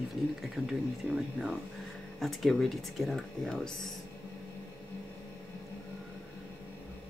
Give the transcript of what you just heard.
Evening. I can't do anything right now. I have to get ready to get out of the house.